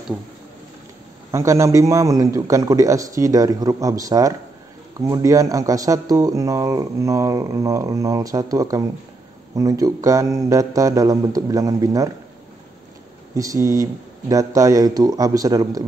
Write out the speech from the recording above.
Angka 65 menunjukkan kode ASCII dari huruf A besar. Kemudian angka 100001 akan menunjukkan data dalam bentuk bilangan biner. Isi data yaitu A besar dalam bentuk